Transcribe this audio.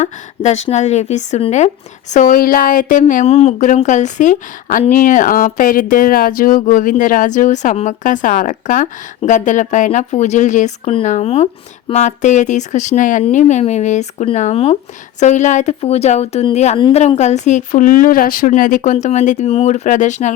దర్శనాలు చేపిస్తుండే. సో ఇలా అయితే మేము ముగ్గురం కలిసి అన్ని పేరిద్దరాజు, గోవిందరాజు, సమ్మక్క, సారక్క గద్దెల పైన పూజలు చేసుకున్నాము. మా అత్తయ్య తీసుకొచ్చినవన్నీ మేము వేసుకున్నాము. సో ఇలా అయితే పూజ అవుతుంది. అందరం కలిసి ఫుల్ రష్ ఉన్నది. కొంతమంది 3 ప్రదర్శనలు.